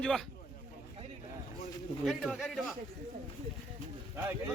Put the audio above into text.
வா.